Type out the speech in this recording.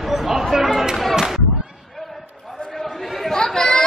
Aferin.